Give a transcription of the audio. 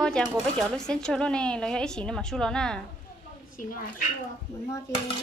Chẳng của bây giờ lúc xin cho luôn nè, lấy ít xí nữa mà su lo nè. Xí nữa mà su nó thì.